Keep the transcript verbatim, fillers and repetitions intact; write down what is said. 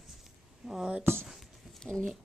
What? And